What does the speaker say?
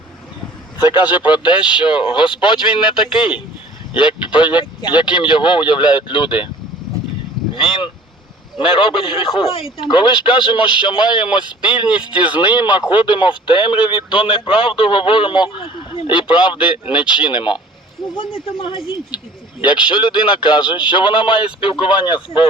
Це каже про те, що Господь він не такий, яким його уявляють люди. Він не робить гріху. Коли ж кажемо, що маємо спільність із ним, а ходимо в темряві, то неправду говоримо і правди не чинимо. Ну вони то магазинчики ці. Якщо людина каже, що вона має спілкування з Богом,